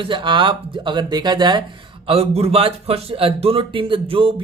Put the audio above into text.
से आप अगर देखा जाए, अगर गुरबाज फर्स्ट दोनों टीम के जो।